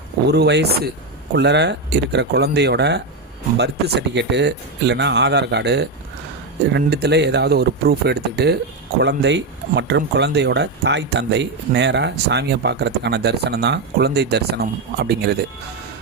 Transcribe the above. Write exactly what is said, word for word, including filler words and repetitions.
ஒரு வயசுக்குள்ளர இருக்கிற குழந்தையோட பர்த் சர்டிஃபிகேட்டு இல்லைன்னா ஆதார் கார்டு ரெண்டுத்தில் ஏதாவது ஒரு ப்ரூஃப் எடுத்துக்கிட்டு குழந்தை மற்றும் குழந்தையோட தாய் தந்தை நேராக சாமியை பார்க்குறதுக்கான தரிசனம் தான் குழந்தை தரிசனம் அப்படிங்கிறது.